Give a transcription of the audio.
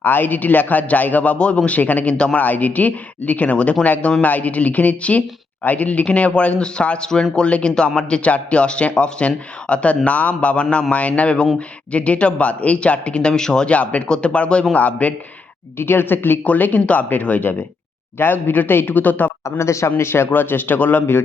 আইডিটি লেখার জায়গা পাবো এবং সেখানে কিন্তু আমার আইডিটি লিখে নেবো। দেখুন, একদম আমি আইডিটি লিখে নিচ্ছি। আইডিটি লিখে নেওয়ার পরে কিন্তু সার্চ স্টুডেন্ট করলে কিন্তু আমার যে চারটি অপশান, অর্থাৎ নাম, বাবার নাম, মায়ের নাম এবং যে date of birth, এই চারটি কিন্তু আমি সহজে আপডেট করতে পারবো এবং আপডেট ডিটেলসে ক্লিক করলে কিন্তু আপডেট হয়ে যাবে। যাই হোক, ভিডিওতে এইটুকু তথ্য আপনাদের সামনে শেয়ার করার চেষ্টা করলাম। ভিডিও।